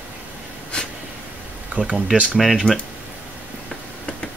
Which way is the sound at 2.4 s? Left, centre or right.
Centre.